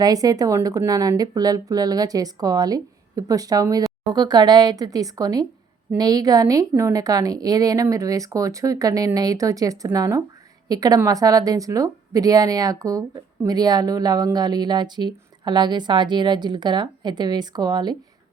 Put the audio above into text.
Rice అయితే వండుకున్నానండి. పుల్లలు పుల్లలుగా చేసుకోవాలి. ఇప్పుడు స్టవ్ మీద ఒక కడాయి అయితే తీసుకొని నెయ్యి కానీ నూనె కానీ ఏదైనా మీరు వేసుకోవచ్చు. ఇక్కడ నేను నెయ్యితో చేస్తున్నాను. ఇక్కడ మసాలా దినుసులు బిర్యానీ ఆకు, మిరియాలు, లవంగాలు, ఇలాచి, అలాగే సాజీరా, జీలకర్ర అయితే వేసుకోవాలి.